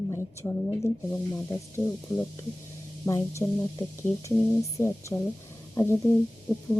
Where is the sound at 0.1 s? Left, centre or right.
Centre.